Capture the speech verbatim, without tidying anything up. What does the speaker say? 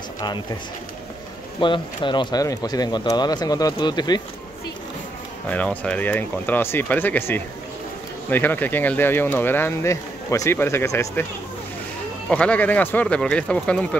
Antes. Bueno, a ver, vamos a ver, mi esposita ha encontrado. ¿Ahora has encontrado tu duty free? Sí. A ver, vamos a ver, ya he encontrado. Sí, parece que sí. Me dijeron que aquí en el D había uno grande. Pues sí, parece que es este. Ojalá que tenga suerte, porque ya está buscando un